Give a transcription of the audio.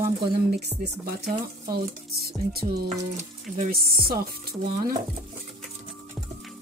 I'm gonna mix this batter out into a very soft one.